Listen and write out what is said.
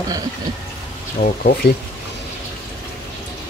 Or coffee.